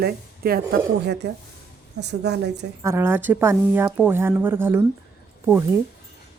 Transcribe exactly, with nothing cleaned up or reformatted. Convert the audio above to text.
ते आता पोह्या त्या असं घालायचं आहे. नारळाचे पाणी या पोह्यांवर घालून पोहे.